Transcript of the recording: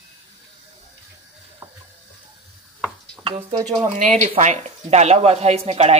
दोस्तों जो हमने रिफाइंड डाला हुआ था इसमें कढ़ाई।